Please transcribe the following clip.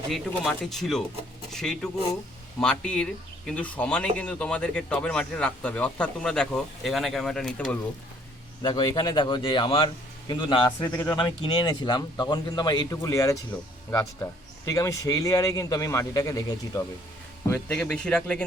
যেইটুকু মাটি ছিল সেইটুকু মাটির কিন্তু সমানে কিন্তু তোমাদেরকে টবের মাটিটা রাখতে হবে। অর্থাৎ তোমরা দেখো, এখানে ক্যামেরাটা নিতে বলবো, দেখো এখানে দেখো যে আমার কিন্তু নার্সারি থেকে যখন আমি কিনে এনেছিলাম তখন কিন্তু আমার এইটুকু লেয়ারে ছিল গাছটা, ঠিক আমি সেই লেয়ারে কিন্তু আমি মাটিটাকে রেখেছি টবে। তো এর থেকে বেশি রাখলে কিন্তু